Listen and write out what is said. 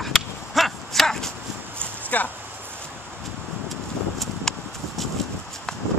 Let's go.